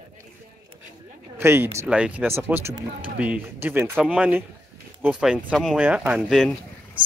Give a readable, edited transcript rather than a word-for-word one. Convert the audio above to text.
Paid, like they're supposed to be given some money, go find somewhere and then.